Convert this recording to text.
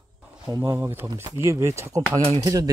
어마어마하게 덥니다. 이게 왜 자꾸 방향이 회전돼?